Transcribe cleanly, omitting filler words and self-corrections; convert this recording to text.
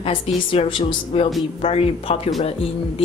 SB series shoes will be very popular in